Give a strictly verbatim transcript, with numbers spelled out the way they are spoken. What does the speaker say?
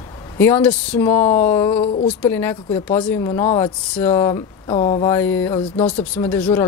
I onda smo uspeli nekako da pozajmimo novac, ovaj, non stop smo dežurali.